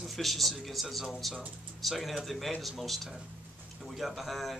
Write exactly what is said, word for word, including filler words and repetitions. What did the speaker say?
Efficiency against that zone some. Second half, they manned us most of the time, and we got behind.